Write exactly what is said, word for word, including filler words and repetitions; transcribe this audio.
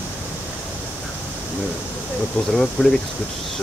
Да поздравя колегите, с които.